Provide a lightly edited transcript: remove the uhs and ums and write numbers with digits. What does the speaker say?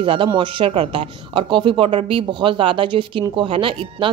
ज़्यादा मॉइस्चर करता है। और कॉफ़ी पाउडर भी बहुत ज़्यादा जो स्किन को है ना इतना।